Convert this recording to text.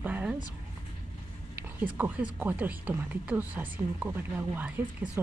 Vas y escoges 4 jitomatitos a 5, ¿verdad? Guajes, que son.